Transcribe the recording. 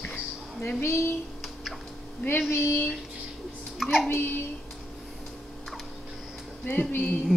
Baby, baby, baby, baby.